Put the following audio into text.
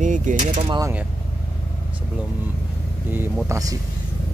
Ini G-nya Pemalang ya, sebelum dimutasi.